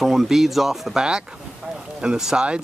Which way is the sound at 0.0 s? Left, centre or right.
Centre.